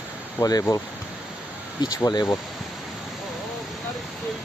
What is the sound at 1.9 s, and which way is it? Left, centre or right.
Speech, left.